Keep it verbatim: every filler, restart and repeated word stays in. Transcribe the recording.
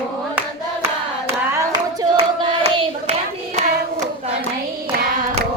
નંદલાલા. હું છું ગરીબ, ક્યાંથી લાવું કનૈયા હો.